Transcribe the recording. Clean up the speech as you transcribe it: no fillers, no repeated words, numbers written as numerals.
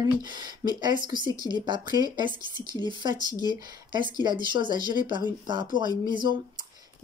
Lui. Mais est-ce que c'est qu'il n'est pas prêt? Est-ce que c'est qu'il est fatigué? Est-ce qu'il a des choses à gérer par rapport à une maison?